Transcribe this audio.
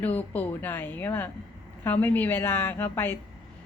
ดูปู่หน่อยก็แบบเขาไม่มีเวลาเขาไป